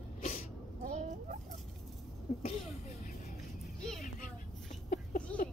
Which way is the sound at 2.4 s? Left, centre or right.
Left.